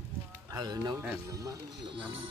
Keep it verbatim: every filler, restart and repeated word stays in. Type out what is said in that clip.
Ừ, nói chuyện lắm.